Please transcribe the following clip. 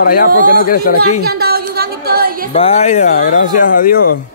Para allá porque no quiere estar aquí. Que andado ayudando y todo, y eso. Vaya, gracias a Dios.